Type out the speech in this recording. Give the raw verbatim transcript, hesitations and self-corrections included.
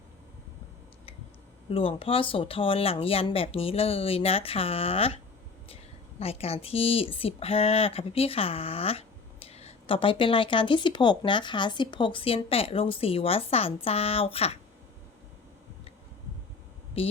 หลวงพ่อโสธรหลังยันแบบนี้เลยนะคะ รายการที่ สิบห้า ค่ะพี่ๆขา ต่อไปเป็นรายการที่ สิบหก นะคะ สิบหก เซียนแปะลงสีวัดศาลเจ้าค่ะ ปี